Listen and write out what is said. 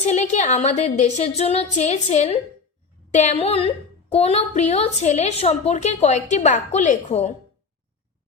ছেলেকে আমাদের দেশের জন্য চেয়েছেন তেমন কোনো প্রিয় ছেলের সম্পর্কে কয়েকটি বাক্য লেখো।